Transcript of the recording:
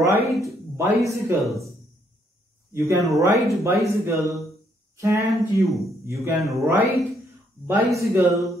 Ride bicycles. You can ride bicycle, can't you? You can ride bicycle.